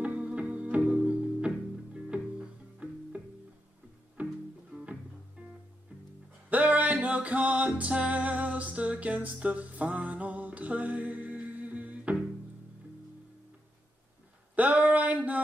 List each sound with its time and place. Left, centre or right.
0.0 s music: right
2.8 s music: right
4.2 s music: right
5.4 s music: centre
6.5 s music: right
14.5 s a sound: right